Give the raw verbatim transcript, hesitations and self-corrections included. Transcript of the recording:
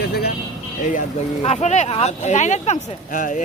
এই হাত ভেঙে গেছে। আসলে হাত ডাইন হাত ভাঙছে। হ্যাঁ।